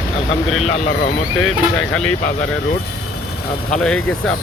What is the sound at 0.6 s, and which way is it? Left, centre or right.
Speech, left.